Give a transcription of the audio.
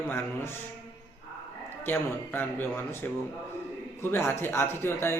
মানুষ কেমন প্রাণপ্রিয় মানুষ এবং খুবই আতিথেয়তায়।